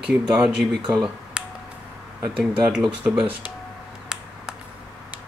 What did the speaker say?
Keep the RGB color. I think that looks the best.